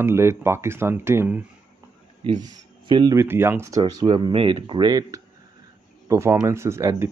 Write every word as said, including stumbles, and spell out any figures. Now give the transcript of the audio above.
Led Pakistan team is filled with youngsters who have made great performances at the